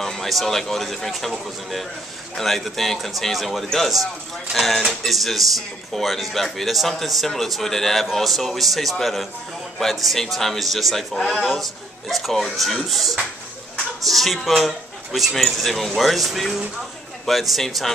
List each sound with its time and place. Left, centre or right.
0.0 s speech: centre
2.3 s a man's voice: centre